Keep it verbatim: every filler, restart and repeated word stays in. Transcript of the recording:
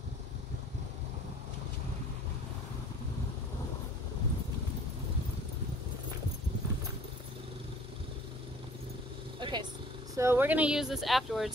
Okay, so we're gonna use this afterwards.